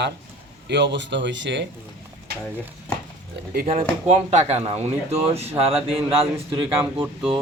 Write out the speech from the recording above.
এই অবস্থা হয়েছে। এখানে তো কম টাকা না, উনি তো সারাদিন রাজমিস্ত্রির কাম করতো।